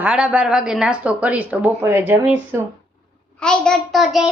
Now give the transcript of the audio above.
12:30 વાગે નાસ્તો કરીશ તો બપોરે જમીશું. હાય દોસ્તો, જય.